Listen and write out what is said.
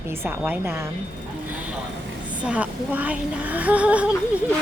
มีสระว่ายน้ำสระว่ายน้ำ